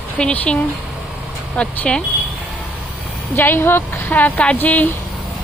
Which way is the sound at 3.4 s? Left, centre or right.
Left.